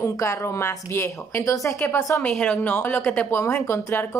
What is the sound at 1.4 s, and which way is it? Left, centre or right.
Speech, left.